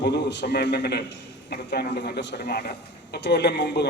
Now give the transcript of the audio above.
പൊതു സമ്മേളനങ്ങൾ നടത്താനുള്ള നല്ല സ്ഥലമാണ്. 10 കൊല്ലം മുമ്പ്.